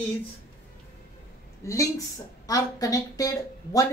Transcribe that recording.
Is links are connected one.